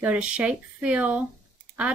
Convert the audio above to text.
Go to Shape Fill,